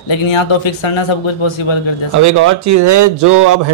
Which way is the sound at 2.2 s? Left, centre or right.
Right.